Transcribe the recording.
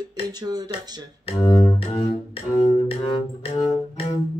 Introduction.